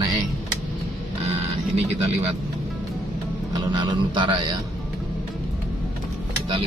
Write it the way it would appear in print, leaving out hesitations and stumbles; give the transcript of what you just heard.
Nah, ini kita lewat alun-alun utara ya. Kita.